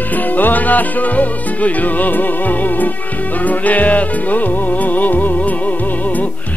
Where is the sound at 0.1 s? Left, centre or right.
Left.